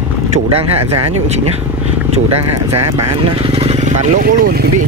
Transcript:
Chủ đang hạ giá nha anh chị nhé. Chủ đang hạ giá bán lỗ luôn quý vị.